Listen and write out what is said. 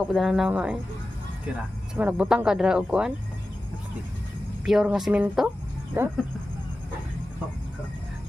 Pud na nga eh. Kira. Sa nagbutang ka dira og kuan? Lipstick. Pure nga semento. Da.